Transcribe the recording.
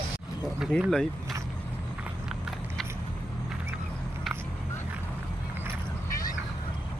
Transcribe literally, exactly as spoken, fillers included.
నీళ్ళు అయిపోయింది.